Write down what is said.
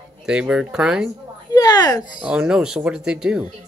They were crying? Yes. Oh no, so what did they do?